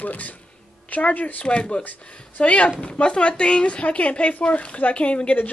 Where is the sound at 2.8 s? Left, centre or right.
Left.